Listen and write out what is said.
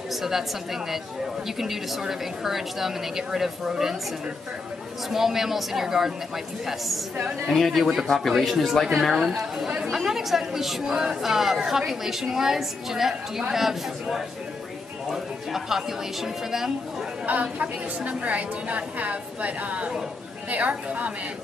So that's something that you can do to sort of encourage them, and they get rid of rodents and small mammals in your garden that might be pests. Any idea what the population is like in Maryland? I'm not exactly sure population-wise. Jeanette, do you have a population for them? Population number I do not have, but they are common.